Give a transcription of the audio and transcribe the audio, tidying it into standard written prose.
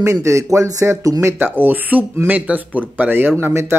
De cuál sea tu meta o submetas para llegar a una meta.